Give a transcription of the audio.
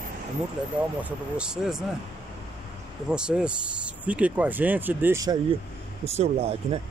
É muito legal mostrar para vocês, né? E vocês fiquem com a gente, deixa aí o seu like, né?